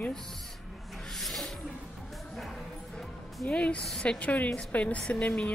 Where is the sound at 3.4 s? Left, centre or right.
Centre.